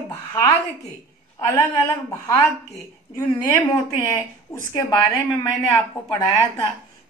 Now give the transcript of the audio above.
भाग के अलग अलग भाग के जो नेम होते हैं उसके बारे में मैंने आपको पढ़ाया था।